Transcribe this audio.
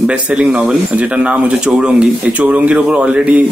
Best selling novel, যেটার নাম হচ্ছে চৌরঙ্গি। এই চৌরঙ্গির ওপর অলরেডি